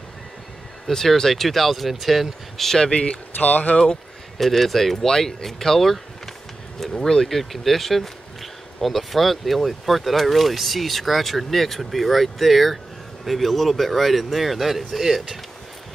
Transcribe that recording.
This here is a 2010 Chevy Tahoe. It is a white in color, in really good condition. On the front, the only part that I really see scratch or nicks would be right there. Maybe a little bit right in there, and that is it.